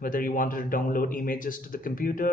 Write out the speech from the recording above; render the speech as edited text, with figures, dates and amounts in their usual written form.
Whether you wanted to download images to the computer